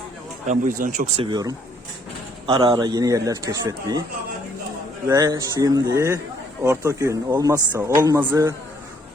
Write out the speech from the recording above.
Ben bu yüzden çok seviyorum. Ara ara yeni yerler keşfetmeyi. Ve şimdi Ortaköy'ün olmazsa olmazı.